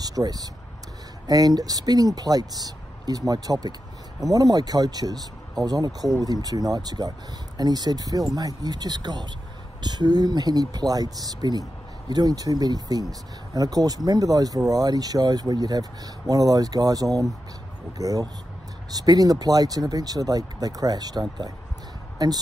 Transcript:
Stress. And spinning plates is my topic. And one of my coaches, I was on a call with him 2 nights ago, and he said, Phil, mate, you've just got too many plates spinning. You're doing too many things. And of course, remember those variety shows where you'd have one of those guys on, or girls, spinning the plates, and eventually they crash, don't they? And